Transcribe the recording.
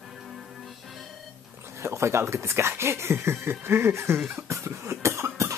Oh my god, look at this guy.